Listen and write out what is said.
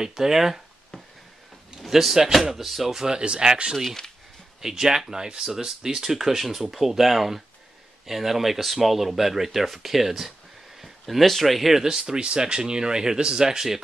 Right there. This section of the sofa is actually a jackknife, so these two cushions will pull down, and that'll make a small little bed right there for kids. And this right here, this three-section unit right here, this is actually a